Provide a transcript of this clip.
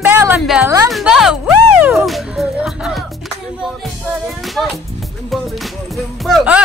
Limbo, limbo, limbo, woo! Limbo, limbo, limbo.